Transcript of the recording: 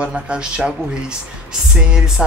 Na casa do Thiago Reis, sem ele saber.